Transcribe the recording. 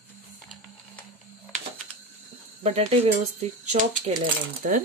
बटाटे व्यवस्थित चॉप केल्यानंतर.